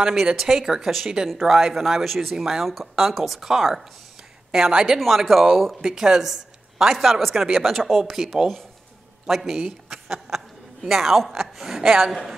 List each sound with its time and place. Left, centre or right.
0.0 s a woman's voice: centre
4.9 s speech: centre
5.9 s a woman's voice: centre
7.7 s speech: centre
8.0 s a man's voice: centre